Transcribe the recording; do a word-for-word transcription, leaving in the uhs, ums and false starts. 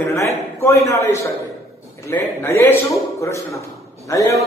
નિર્ણય કોઈ ના લઈ શકે. એટલે નયેશુ કૃષ્ણ, નય.